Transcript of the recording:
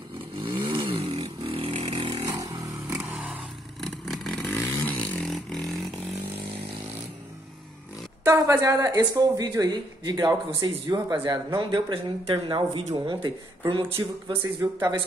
Então, rapaziada, esse foi o vídeo aí de grau que vocês viram, rapaziada. Não deu pra gente terminar o vídeo ontem, por motivo que vocês viram que tava